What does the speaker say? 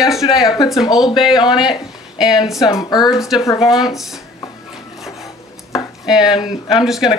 Yesterday I put some Old Bay on it and some herbes de Provence. And I'm just going to